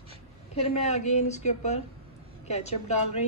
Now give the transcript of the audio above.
फिर मैं अगेन इसके ऊपर केचप डाल रही।